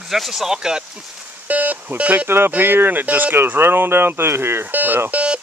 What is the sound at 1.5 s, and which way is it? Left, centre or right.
Speech, right.